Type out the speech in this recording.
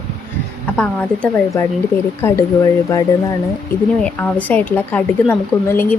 അപ്പോൾ ആദ്യത്തെ വഴിപാടിന്റെ പേര് കടുക് വഴിപാട് എന്നാണ്. ഇതിന് ആവശ്യമായിട്ടുള്ള കടുക് നമുക്കൊന്നുമില്ലെങ്കിൽ.